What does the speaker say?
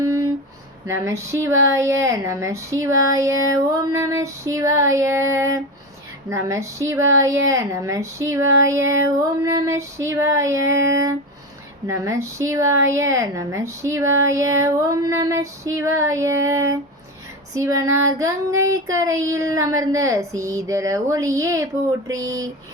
நம சிவாய நம சிவாய ஓம் நம சிவாய. நம சிவாய நம சிவாய ஓம் நம சிவாய. நம சிவாய நம சிவாய ஓம் நம சிவாய. சிவனார் கங்கை கரையில் அமர்ந்த சீதள ஒளியே போற்றி.